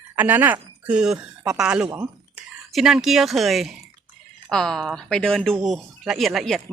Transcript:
อันนั้นอ่ะคือประปาหลวง ที่นั่นกี้ก็เคย ไปเดินดูละเอียดละเอียด